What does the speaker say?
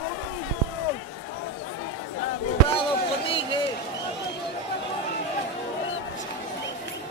Abogado, protege.